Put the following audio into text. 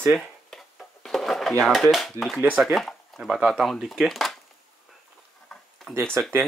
इसे यहाँ पे लिख ले सके, मैं बताता हूँ लिख के, देख सकते हैं।